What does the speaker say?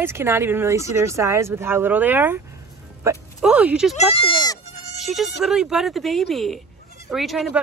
Guys cannot even really see their size with how little they are. But, oh, you just butted her. She just literally butted the baby. Were you trying to butt